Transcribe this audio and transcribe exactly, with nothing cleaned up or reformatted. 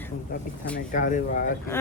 Junta pizza gare va.